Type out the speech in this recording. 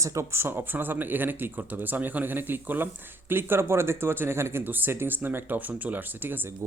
একটা অপশন আছে, আপনি এখানে ক্লিক করতে হবে। সো আমি এখন এখানে ক্লিক করলাম। ক্লিক করার পরে দেখতে পাচ্ছেন এখানে কিন্তু সেটিংস নামে একটা অপশন চলে আসছে, ঠিক আছে।